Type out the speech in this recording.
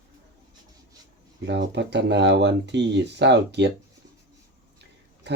ลาวพัฒนาวันที่ 27